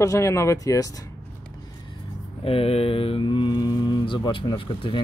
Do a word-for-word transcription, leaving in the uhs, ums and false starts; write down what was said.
Korzenie nawet jest. Yy, zobaczmy na przykład te większe.